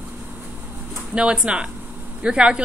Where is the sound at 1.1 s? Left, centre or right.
Centre.